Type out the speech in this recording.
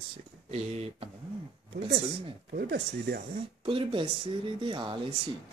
E vabbè, no, Potrebbe essere ideale, no? Potrebbe essere ideale, sì.